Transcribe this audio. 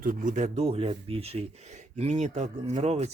Тут буде догляд більший. І мені так подобається.